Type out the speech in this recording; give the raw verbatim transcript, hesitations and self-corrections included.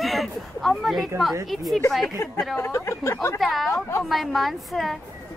Almal het maar ietsie bygedra om te help om my man se.